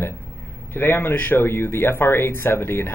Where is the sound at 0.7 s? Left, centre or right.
Left.